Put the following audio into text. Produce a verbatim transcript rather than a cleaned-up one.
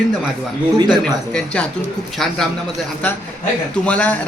गोविंद माधवा. खूप धन्यवाद. त्यांच्या हातून खूप छान रामनामाचं. आता तुम्हाला.